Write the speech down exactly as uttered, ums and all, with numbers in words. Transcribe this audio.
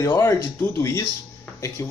Melhor de tudo isso é que